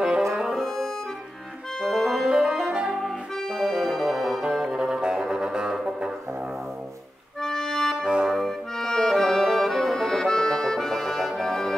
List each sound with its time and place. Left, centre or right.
0.6 s music: centre
2.2 s music: centre
2.9 s music: centre
7.4 s accordion: centre
8.0 s music: centre
8.3 s accordion: centre